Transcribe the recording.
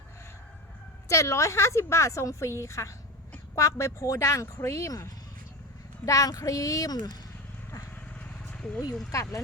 750 บาทส่งฟรีค่ะ กวักใบโพด่างครีม ด่างครีม อ่ะ โอ้ยยุงกัดแล้ว